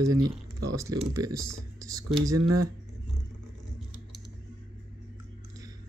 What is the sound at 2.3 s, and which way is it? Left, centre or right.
Speech, right.